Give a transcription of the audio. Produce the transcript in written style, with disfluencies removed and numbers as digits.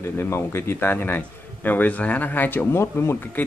Để lên màu một cây titan như này. Nhưng với giá là 2,1 triệu với một cái cây.